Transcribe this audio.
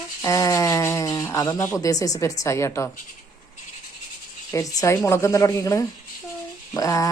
അതെന്നാ പുതിയ സൈസ് പെരിച്ചായി കേട്ടോ. പെരിച്ചായി മുളക് എന്നല്ല തുടങ്ങിക്കണ്.